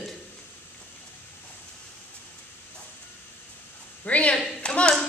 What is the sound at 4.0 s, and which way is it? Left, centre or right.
Speech, left.